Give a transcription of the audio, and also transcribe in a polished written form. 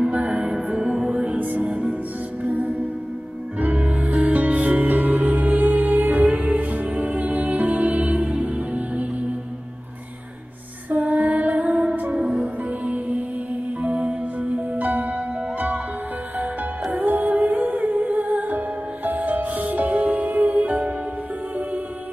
My voice and it's been silent.